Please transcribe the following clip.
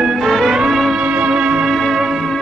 (no speech)